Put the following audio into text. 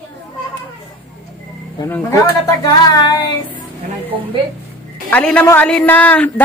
Kanang Mga na ta, guys. Kanang kumbi. Alina mo, alina.